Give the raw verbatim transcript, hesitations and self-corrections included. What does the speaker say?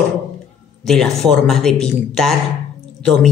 De las formas de pintar.